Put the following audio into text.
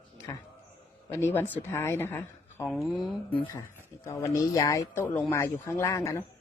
ค่ะ วันนี้วันสุดท้ายนะคะ ของ ค่ะนี่ก็วันนี้ย้ายโต๊ะลงมาอยู่ข้างล่างนะเนาะ